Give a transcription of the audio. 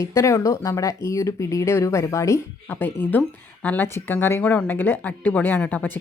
ഇത്രയേ ഉള്ളൂ നമ്മുടെ ഈ ഒരു പിടിയുടെ ഒരു പരിപാടി. അപ്പോൾ ഇതും നല്ല ചിക്കൻ കറിയും കൂടെ ഉണ്ടെങ്കിൽ അടിപൊളിയാണ് കേട്ടോ. അപ്പോൾ.